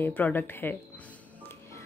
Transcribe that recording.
Product है।